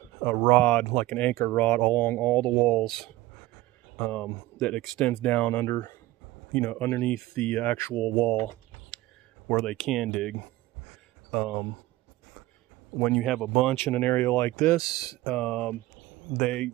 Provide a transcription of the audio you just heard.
a rod, like an anchor rod, along all the walls that extends down under, you know, underneath the actual wall where they can dig. When you have a bunch in an area like this, they